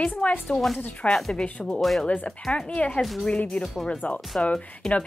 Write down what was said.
The reason why I still wanted to try out the vegetable oil is apparently it has really beautiful results. So, you know,